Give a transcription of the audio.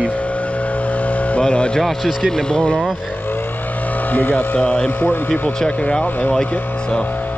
But Josh just getting it blown off. We got the important people checking it out. They like it, so.